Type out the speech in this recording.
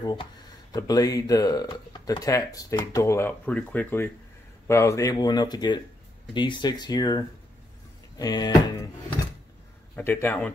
The blade, the taps, they dull out pretty quickly. But I was able enough to get these six here, and I did that one.